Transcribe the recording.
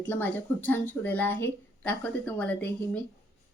माझ्या खूप छान शिवलेलं आहे, दाखवते तुम्हाला तेही मी.